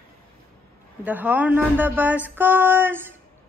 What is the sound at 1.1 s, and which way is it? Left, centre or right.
Speech, centre.